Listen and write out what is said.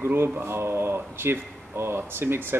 Group oo chief oo CIMIC.